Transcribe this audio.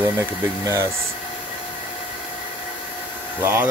They'll make a big mess. A lot